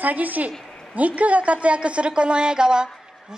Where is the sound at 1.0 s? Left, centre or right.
Right.